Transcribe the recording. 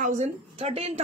13।